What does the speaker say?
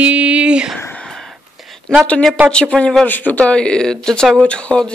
I na to nie patrzcie, ponieważ tutaj te całe odchody.